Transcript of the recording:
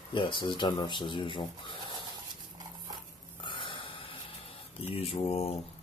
Yes, as generous as usual. The usual.